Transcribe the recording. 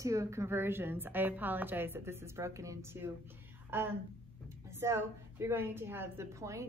Two of conversions. I apologize that this is broken into. So you're going to have the point.